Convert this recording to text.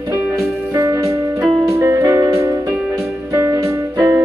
(no speech)